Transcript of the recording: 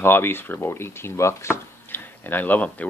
Hobbies for about 18 bucks, and I love them. They